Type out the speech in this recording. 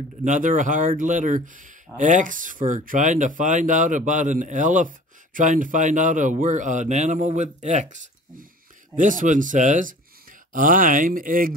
Another hard letter. X for trying to find out about an elephant, trying to find out a word, an animal with X. This one says, I'm